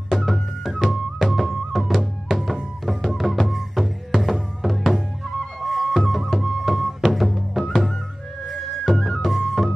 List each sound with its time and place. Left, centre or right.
0.1 s music: centre